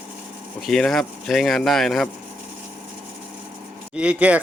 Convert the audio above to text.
โอเคนะครับ ใช้งานได้นะครับ ที่แก้